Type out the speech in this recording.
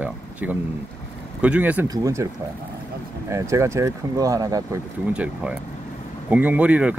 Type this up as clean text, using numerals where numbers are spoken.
지금 그 중에서는 두 번째로 커요. 예, 제가 제일 큰 거 하나 갖고 있고 두 번째로 커요. 공룡 머리를.